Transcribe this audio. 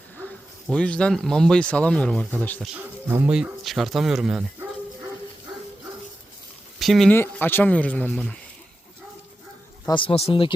O yüzden mambayı salamıyorum arkadaşlar. Mambayı çıkartamıyorum yani. Pimini açamıyoruz mambanın. Tasmasındaki